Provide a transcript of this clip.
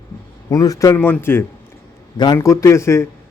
অনুষ্ঠান মঞ্চে গান করতে এসে।